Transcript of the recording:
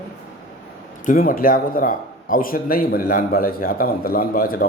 तुम्ही म्हटले अगोदर औषध नाही म्हणे लहान बाळाचे, आता म्हणता लहान बाळाचे.